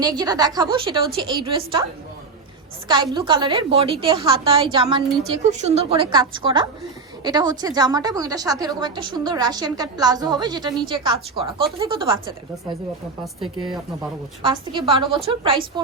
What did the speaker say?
Next যেটা দেখাবো সেটা হচ্ছে এই ড্রেসটা, স্কাই ব্লু কালারের, বডিতে, হাতায়, জামার নিচে খুব সুন্দর করে কাজ করা। এটা হচ্ছে জামাটা এবং এটার সাথে এরকম একটা সুন্দর রাশিয়ান কাট প্লাজো হবে, যেটা নিচে কাজ করা। কত থেকে কত বাচ্চাদের? এটা সাইজ হবে আপনার 5 থেকে আপনার 12 বছর। 5 থেকে 12 বছর। প্রাইস।